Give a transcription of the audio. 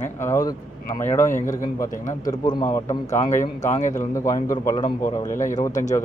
அதாவது நம்ம இடம் எங்கே இருக்குதுன்னு பார்த்தீங்கன்னா திருப்பூர் மாவட்டம் காங்கேயத்துலேருந்து கோயம்புத்தூர் பல்லடம் போகிற வழியில் 25வது.